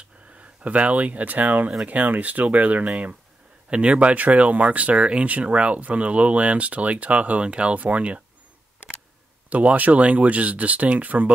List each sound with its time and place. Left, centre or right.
0.4 s speech: right
9.5 s speech: right